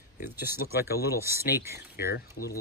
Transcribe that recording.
They just look like a little snake here, a little